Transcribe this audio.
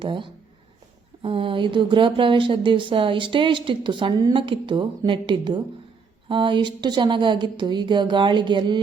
ಇದು ಗೃಹ ಪ್ರವೇಶದ ದಿವಸ ಇಷ್ಟೇ ಇಷ್ಟಿತ್ತು, ಸಣ್ಣಕ್ಕಿತ್ತು ನೆಟ್ಟಿದ್ದು. ಇಷ್ಟು ಚೆನ್ನಾಗಾಗಿತ್ತು. ಈಗ ಗಾಳಿಗೆ ಎಲ್ಲ.